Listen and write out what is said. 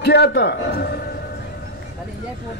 किया था।